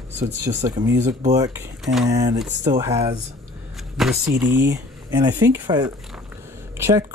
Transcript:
So it's just like a music book, and it still has the CD. And I think if I checked